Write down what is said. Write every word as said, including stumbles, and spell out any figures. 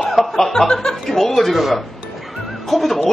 이렇게 먹은 거지, 그러면. 커피도 먹.